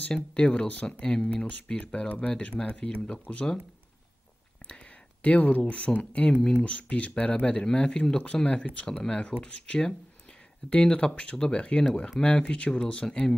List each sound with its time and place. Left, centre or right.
0.1 s speech: left
5.2 s speech: left
5.6 s speech: centre